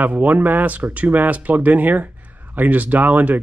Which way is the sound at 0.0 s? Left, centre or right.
Right.